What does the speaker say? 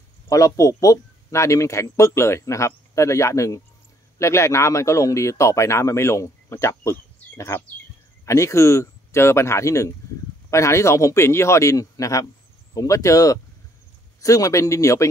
พอเราปลูกปุ๊บหน้าดินมันแข็งปึ๊กเลยนะครับได้ระยะหนึ่ง แรกๆน้ำมันก็ลงดีต่อไปน้ำมันไม่ลงมันจับปึกนะครับ อันนี้คือเจอปัญหาที่หนึ่ง ปัญหาที่สองผมเปลี่ยนยี่ห้อดินนะครับผมก็เจอ ซึ่งมันเป็นดินเหนียวเป็น